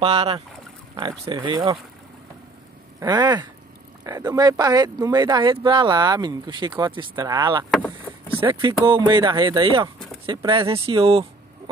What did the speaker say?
Para. Aí pra você ver, ó. É do meio pra rede, no meio da rede pra lá, menino, que o chicote estrala. Você que ficou no meio da rede aí, ó. Você presenciou.